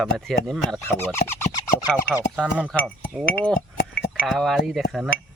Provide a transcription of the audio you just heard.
সামনে থিয়া দিম আর খাবো আর কি। তো খাও খাও সানমন খাও। ও খাওয়ারই দেখছেন না।